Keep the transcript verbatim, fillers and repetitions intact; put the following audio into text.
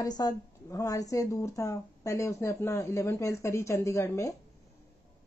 साथ हमारे से दूर था। पहले उसने अपना इलेवन ट्वेल्थ करी चंडीगढ़ में।